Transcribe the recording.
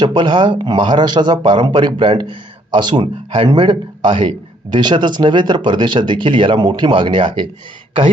चप्पल हा महाराष्ट्राचा पारंपरिक ब्रँड असून हँडमेड आहे. देशातच नव्हे तर परदेशात देखील याला मोठी मागणी आहे. काही.